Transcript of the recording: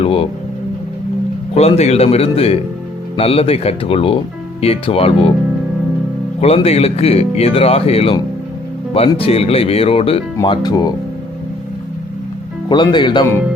குழந்தைகளிடமிருந்து நல்லதை கற்றுக்கொள்வோம், ஏற்று வாழ்வோம். குழந்தைகளுக்கு எதிராக எழும் வன் செயல்களை வேரோடு மாற்றுவோம். குழந்தைகளிடம்